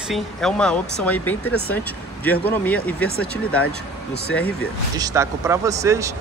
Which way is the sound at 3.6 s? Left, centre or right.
Left.